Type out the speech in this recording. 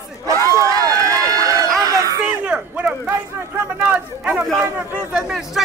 I'm a senior with a major in criminology and a minor in business administration.